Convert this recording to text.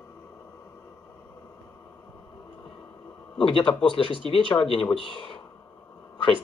Ну, где-то после 6 вечера, где-нибудь в 6.